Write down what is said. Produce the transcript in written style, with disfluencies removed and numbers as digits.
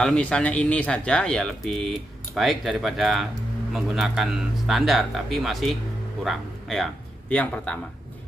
Kalau misalnya ini saja ya lebih baik daripada menggunakan standar, tapi masih kurang ya. Itu yang pertama.